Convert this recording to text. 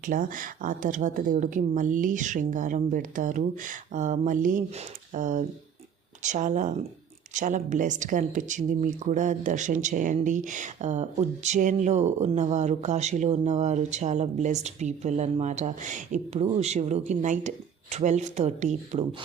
ఇట్లా ఆ తర్వాత దేవుడికి మళ్ళీ శృంగారం పెడతారు. మళ్ళీ చాలా చాలా బ్లెస్డ్గా అనిపించింది. మీకు కూడా దర్శనం చేయండి. ఉజ్జయిన్లో ఉన్నవారు, కాశీలో ఉన్నవారు చాలా బ్లెస్డ్ పీపుల్ అన్నమాట. ఇప్పుడు శివుడికి నైట్ 12:30 ఇప్పుడు.